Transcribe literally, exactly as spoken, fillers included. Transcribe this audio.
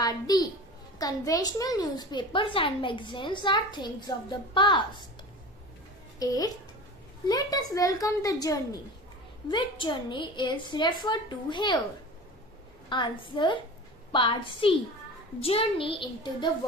Part D. Conventional newspapers and magazines are things of the past. Eighth, let us welcome the journey. Which journey is referred to here? Answer. Part C. Journey into the